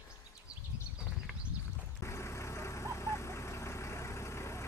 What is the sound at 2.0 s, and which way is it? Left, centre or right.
Vehicle, left.